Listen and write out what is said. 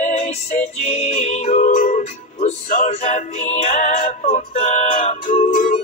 Bem cedinho, o sol já vinha apontando.